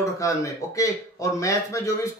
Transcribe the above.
रखा है हमने, ओके। और मैथ्स में जो भी।